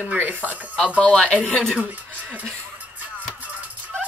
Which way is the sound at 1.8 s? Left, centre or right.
Right.